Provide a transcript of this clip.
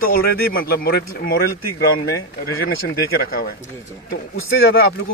तो ऑलरेडी मतलब morality ground में रेजिग्नेशन दे के रखा हुआ है, तो उससे ज़्यादा आप लोग को।